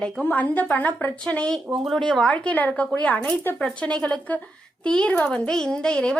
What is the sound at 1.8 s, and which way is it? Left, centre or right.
Speech, centre.